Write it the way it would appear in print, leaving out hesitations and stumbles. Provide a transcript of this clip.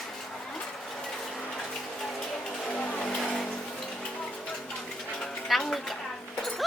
ล้างมือก่อน